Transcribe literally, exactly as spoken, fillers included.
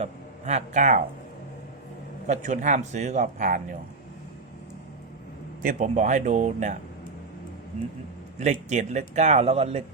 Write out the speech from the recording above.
กับห้าเก้า ก็ชุดห้ามซื้อก็ผ่านอยู่ ที่ผมบอกให้ดูเนี่ย เลขเจ็ดเลขเก้าแล้วก็เลข